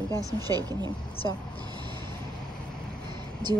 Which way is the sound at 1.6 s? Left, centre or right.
Centre.